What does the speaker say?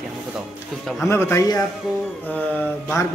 हमें बताओ, चुपचाप। हमें बताइए आपको बाहर।